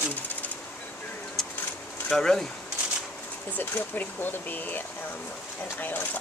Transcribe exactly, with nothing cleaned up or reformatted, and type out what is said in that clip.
And got ready. Does it feel pretty cool to be um, an idol to